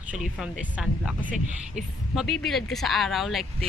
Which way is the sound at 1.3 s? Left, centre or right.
Right.